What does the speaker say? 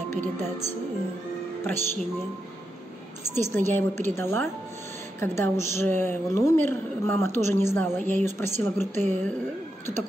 Передать прощение. Естественно, я его передала, когда уже он умер. Мама тоже не знала. Я ее спросила, говорю, ты кто такой?